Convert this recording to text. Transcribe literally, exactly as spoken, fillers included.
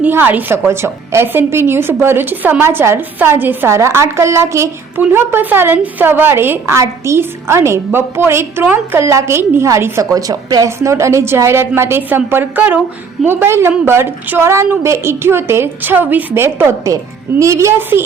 નિહાળી શકો છો. એસએનપી ન્યૂઝ ભરૂચ સમાચાર સાંજે સાડા આઠ કલાકે, પુનઃ પ્રસારણ સવારે આઠ ત્રીસ અને બપોરે ત્રણ કલાકે નિહાળી શકો છો. પ્રેસ not અને જાહેરાત માટે સંપર્ક કરો મોબાઈલ નંબર ચોરાણું બે ઇઠ્યોતેર છવ્વીસ બે તોતેર, નેવ્યાસી.